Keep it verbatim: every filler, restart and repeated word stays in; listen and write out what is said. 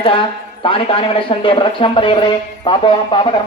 తాని తాని వినశ్యంతే ప్రదక్షిణం పదే పదే పాపోహం పాపకర్మ.